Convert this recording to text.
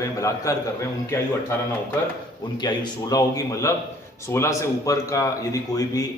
रहे हैं, बलात्कार कर रहे हैं, उनकी आयु 18 ना होकर उनकी आयु 16 होगी। मतलब 16 से ऊपर का यदि कोई भी